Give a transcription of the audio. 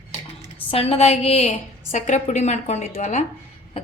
ಸಣ್ಣದಾಗಿ ಸಕ್ಕರೆ ಪುಡಿ ಮಾಡ್ಕೊಂಡಿದ್ವಲ್ಲ.